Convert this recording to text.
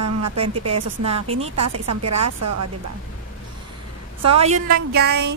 20 pesos na kinita sa isang piraso, o, diba? So, ayun lang guys.